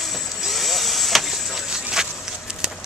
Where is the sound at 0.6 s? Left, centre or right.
Centre.